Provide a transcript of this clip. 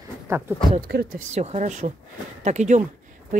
Так, тут все открыто, все хорошо. Так, идем.